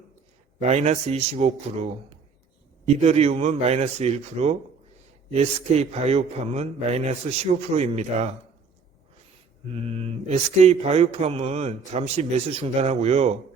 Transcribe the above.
마이너스 25%, 이더리움은 마이너스 1%, SK바이오팜은 마이너스 15%입니다. SK바이오팜은 잠시 매수 중단하고요.